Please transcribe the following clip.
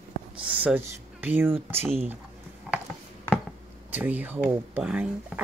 Such beauty. Three-hole bind.